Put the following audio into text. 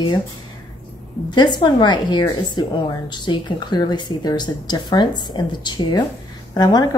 This one right here is the orange, so you can clearly see there's a difference in the two. But I want to go